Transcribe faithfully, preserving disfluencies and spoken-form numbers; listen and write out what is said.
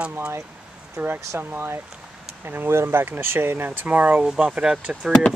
Sunlight, direct sunlight, and then wheel them back in the shade. Now tomorrow we'll bump it up to three or